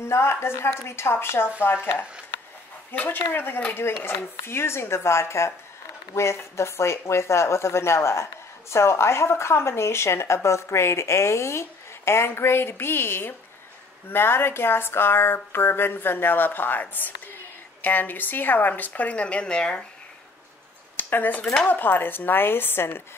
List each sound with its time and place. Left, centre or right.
0.0 s speech: left
17.8 s a woman's voice: left; by 19.9 s centre
21.0 s speech: left